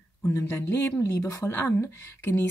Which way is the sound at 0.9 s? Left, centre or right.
Left.